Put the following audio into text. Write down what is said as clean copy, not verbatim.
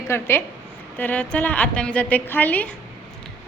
करते. तर चला, आता मी जाते खाली.